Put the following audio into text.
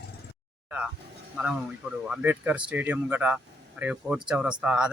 మనం ఇప్పుడు అంబేద్కర్ స్టేడియం గట మరియు కోర్టు చౌరస్తా.